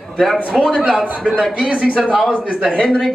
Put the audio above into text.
Der zweite Platz mit einer G6000 ist der Henrik.